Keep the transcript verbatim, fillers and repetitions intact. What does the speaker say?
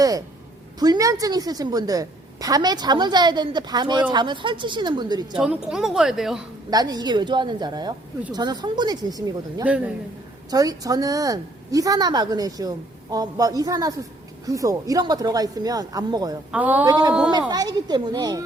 불면증 있으신 분들, 밤에 잠을 자야 되는데 밤에 저요. 잠을 설치시는 분들 있죠. 저는 꼭 먹어야 돼요. 나는 이게 왜 좋아하는지 알아요? 왜죠? 저는 성분의 진심이거든요. 네네네. 저희 저는 이산화 마그네슘, 어 뭐 이산화 수- 규소 이런 거 들어가 있으면 안 먹어요. 아. 왜냐면 몸에 쌓이기 때문에.